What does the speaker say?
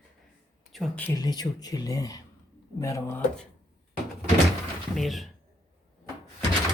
Çok kirli, çok kirli. Berbat. Bir.